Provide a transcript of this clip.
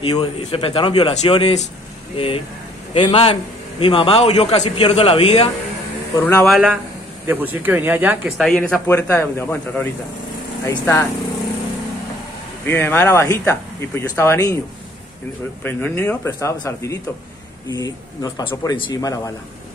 Y se presentaron violaciones. Es más, mi mamá o yo casi pierdo la vida por una bala de fusil que venía allá, que está ahí en esa puerta de donde vamos a entrar ahorita. Ahí está. Mi mamá era bajita y pues yo estaba niño. Pues no niño, pero estaba sardinito. Y nos pasó por encima la bala.